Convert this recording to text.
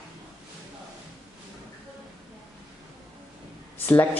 Select